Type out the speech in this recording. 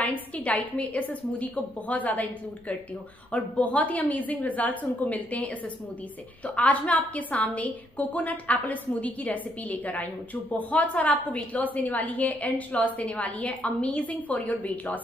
Clients की diet में इस स्मूदी को बहुत ज्यादा इंक्लूड करती हूँ और बहुत ही अमेजिंग रिजल्ट्स उनको मिलते हैं इस स्मूदी से। तो आज मैं आपके सामने coconut Apple smoothie की रेसिपी लेकर आई हूँ जो बहुत सारा आपको वेट लॉस देने वाली है, इंच लॉस देने वाली है, amazing for your weight loss.